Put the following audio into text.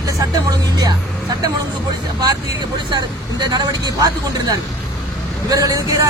சட்டம் ஒழுங்கு இல்லையா? சட்டம் ஒழுங்கு போலீஸ் பார்த்து போலீசார் இந்த நடவடிக்கையை பார்த்துக் கொண்டிருந்தார்கள். இவர்கள் இருக்கிறார்.